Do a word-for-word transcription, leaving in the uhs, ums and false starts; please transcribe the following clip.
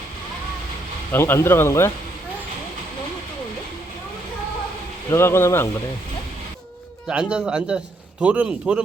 안, 안 들어가는 거야? 너무 뜨거운데? 들어가고 나면 안 그래. 자, 앉아서 앉아. 도름 도름.